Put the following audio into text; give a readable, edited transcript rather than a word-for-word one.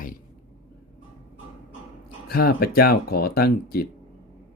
ข้าพเจ้าขอตั้งจิต